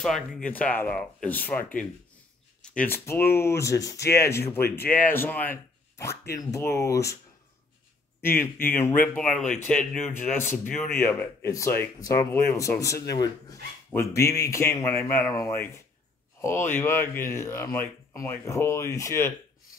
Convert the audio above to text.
Fucking guitar, though, is fucking, it's blues, it's jazz. You can play jazz on it, fucking blues. You can rip on it like Ted Nugent. That's the beauty of it. It's like, it's unbelievable. So I'm sitting there with B.B. King when I met him. I'm like, holy fucking, I'm like, holy shit.